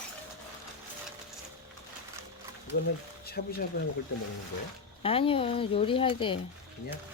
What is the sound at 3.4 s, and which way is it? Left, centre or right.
Speech, left.